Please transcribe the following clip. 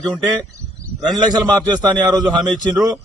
ఉంటే 2 లక్షలు మాఫ్ చేస్తా అని ఆ రోజు హామీ ఇచ్చిండ్రు.